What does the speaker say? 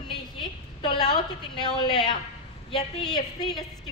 Πνίγει το λαό και την νεολαία, γιατί οι ευθύνες της